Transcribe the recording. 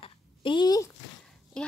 Ih, ya.